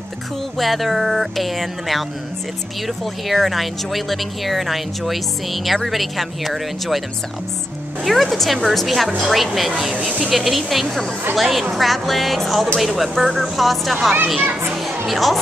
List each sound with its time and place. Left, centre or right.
0.6 s speech: centre
3.3 s speech: centre
8.0 s speech: centre
9.9 s speech: right
10.3 s speech: centre
14.9 s music: centre